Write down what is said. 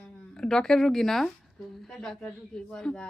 ডকের রুগী না? তুমি তো ডক্টর রুগী বলবা।